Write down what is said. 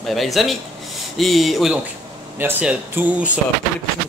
Bye bye les amis. Et oui donc, merci à tous pour les petits.